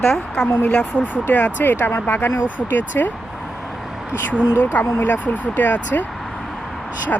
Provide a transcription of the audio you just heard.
কামোমিলা ফুল ফুটে আছে, এটা আমার বাগানেও ফুটেছে। কি সুন্দর কামোমিলা ফুল ফুটে আছে। সাদা।